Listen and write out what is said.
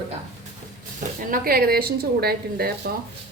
എണ്ണയൊക്കെ ഏകദേശം ചൂടായിട്ടുണ്ട്. അപ്പോൾ